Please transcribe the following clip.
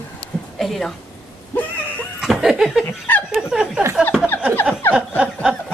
Elle est là.